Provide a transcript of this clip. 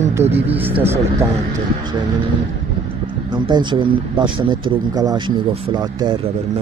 Punto di vista soltanto, cioè non penso che basta mettere un Kalashnikov là a terra per